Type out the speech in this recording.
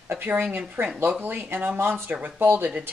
Appearing in print locally and on Monster with bolded